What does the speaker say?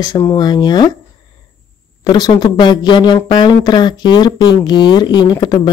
Semuanya. Terus untuk bagian yang paling terakhir pinggir ini ketebalan.